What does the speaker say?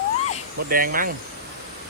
มดแดงมั้ง